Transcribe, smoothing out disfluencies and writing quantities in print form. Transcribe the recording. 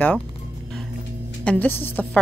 Go. And this is the